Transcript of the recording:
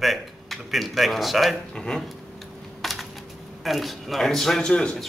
Back the pin back inside. And now And it's ready to use. It's